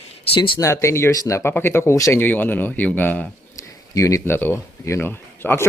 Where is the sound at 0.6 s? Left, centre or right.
Left.